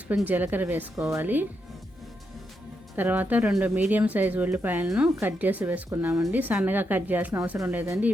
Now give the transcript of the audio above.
Spoon జీలకర్ర వేసుకోవాలి. తర్వాత 2 మీడియం సైజు ఉల్లిపాయలను కట్ చేసి వేసుకుందామండి. సన్నగా కట్ చేయాల్సిన అవసరం లేదండి.